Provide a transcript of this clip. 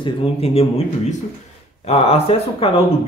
Vocês vão entender muito isso. Acesse o canal do